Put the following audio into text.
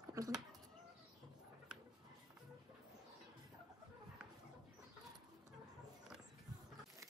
ຮ້ອນແຮງ.